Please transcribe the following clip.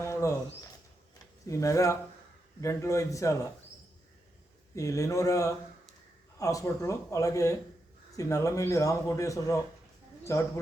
గ్రామంలో ఈ mega dental వైద్యశాల, ఈ లెనోరా హాస్పిటల్, అలాగే శ్రీ నల్లమిల్లి రామకోటేశ్వరరావు చారిటబుల్.